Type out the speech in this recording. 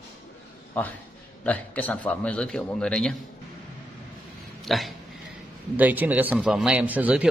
Rồi, đây cái sản phẩm em giới thiệu mọi người đây nhé. Đây chính là cái sản phẩm này em sẽ giới thiệu.